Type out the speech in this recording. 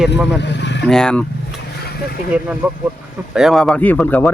ห็นบ่แม่น แม่น คือสิเห็นมันบ่กด แต่ยังว่าบางที่เพิ่นก็บ่